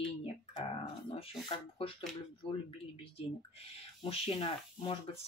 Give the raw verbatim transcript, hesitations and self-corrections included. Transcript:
Денег. Ну, в общем, как бы хочет, чтобы его любили без денег. Мужчина, может быть,